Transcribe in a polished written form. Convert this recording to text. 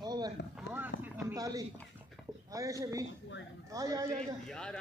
Over 39। आया शबी, आ जा, आ जा, आ जा। यार।